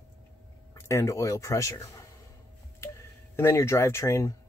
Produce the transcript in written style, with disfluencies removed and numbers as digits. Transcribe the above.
and oil pressure. And then your drivetrain.